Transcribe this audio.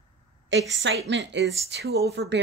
Excitement is too overbearing.